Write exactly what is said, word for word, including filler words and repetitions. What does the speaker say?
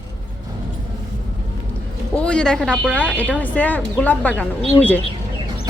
ওই যে দেখেন আপুরা, এটা হচ্ছে গোলাপ বাগান, ওই যে।